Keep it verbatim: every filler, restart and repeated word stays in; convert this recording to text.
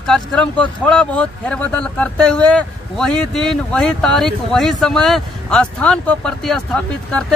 कार्यक्रम को थोड़ा बहुत फेरबदल करते हुए वही दिन, वही तारीख, वही समय स्थान को प्रतिस्थापित करते।